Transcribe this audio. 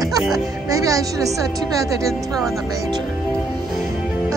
Maybe I should have said, too bad they didn't throw in the major.